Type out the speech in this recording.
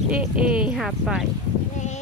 Ei, rapaz.